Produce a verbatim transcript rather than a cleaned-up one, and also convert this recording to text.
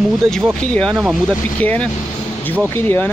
Muda de Walkeriana, uma muda pequena de Walkeriana.